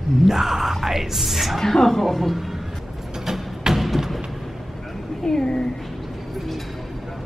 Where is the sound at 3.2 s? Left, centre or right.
Centre.